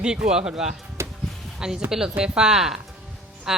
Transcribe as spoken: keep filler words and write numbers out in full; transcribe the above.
ดีกว่าเพิ่นว่า อันนี้จะเป็นรถไฟฟ้า